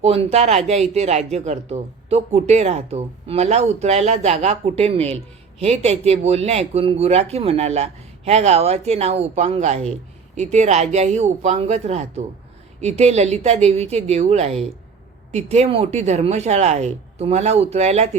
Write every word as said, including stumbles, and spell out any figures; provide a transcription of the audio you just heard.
कोणता राजा इथे राज्य करतो? तो कुठे राहतो? मला उतरायला जागा कुठे मिळेल? हे त्याचे बोलणे ऐकून गुराखी म्हणाला, ह्या गावाचे नाव उपांग आहे. इथे राजाही उपांगच राहतो. इथे ललिता देवीचे देऊळ आहे. तिथे मोठी धर्मशाळा आहे. तुम्हाला उतरायला.